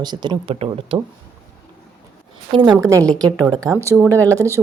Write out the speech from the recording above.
ആവശ്യത്തിന് ഉപ്പിട്ട് കൊടുത്തു. ഇനി നമുക്ക് നെല്ലിക്ക ഇട്ട് കൊടുക്കാം. ചൂട് വെള്ളത്തിന്.